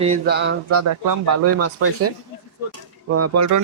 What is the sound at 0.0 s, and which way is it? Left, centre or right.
Speech, centre.